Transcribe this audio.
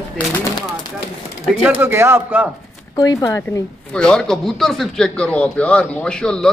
तेरी माँ का डिंगर तो गया आपका। कोई बात नहीं। तो यार कबूतर सिर्फ चेक करो आप यार, माशाल्लाह।